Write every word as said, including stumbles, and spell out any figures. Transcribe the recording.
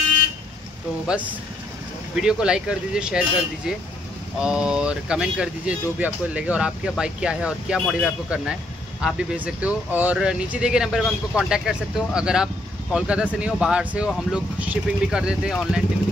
तो बस वीडियो को लाइक कर दीजिए, शेयर कर दीजिए और कमेंट कर दीजिए जो भी आपको लगे, और आपका बाइक क्या है और क्या मॉडिफाई आपको करना है आप भी भेज सकते हो। और नीचे दिए गए नंबर पर हमको कांटेक्ट कर सकते हो। अगर आप कोलकाता से नहीं हो, बाहर से हो, हम लोग शिपिंग भी कर देते हैं, ऑनलाइन डिलीवरी।